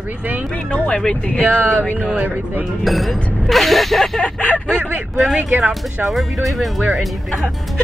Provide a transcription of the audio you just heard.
Everything. We know everything. Yeah, we know everything. When we get out of the shower, we don't even wear anything.